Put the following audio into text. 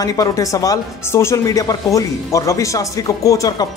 पर उठे सवाल, सोशल मीडिया पर कोहली और रवि शास्त्री को कोच और कप्तान।